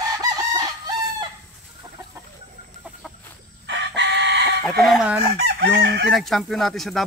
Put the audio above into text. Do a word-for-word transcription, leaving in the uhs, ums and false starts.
Ito naman, yung pinag-champion natin sa